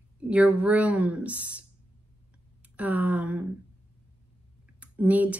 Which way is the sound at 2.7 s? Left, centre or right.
Centre.